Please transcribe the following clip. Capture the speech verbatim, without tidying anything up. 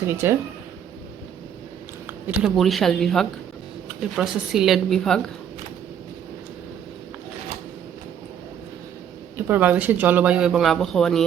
নিচে। এটা হলো বরিশাল বিভাগ, এরপর আছে সিলেট বিভাগ, এরপর বাংলাদেশের জলবায়ু এবং আবহাওয়া নিয়ে।